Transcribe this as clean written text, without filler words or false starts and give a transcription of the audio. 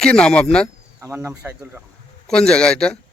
কি নাম আপনার? আমার নাম সাইদুল রহমান। কোন জায়গা এটা?